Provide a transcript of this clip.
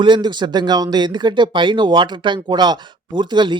కూలేందుకు సిద్ధంగా ఉంది. ఎందుకంటే పైన వాటర్ ట్యాంక్ కూడా పూర్తిగా లీక్.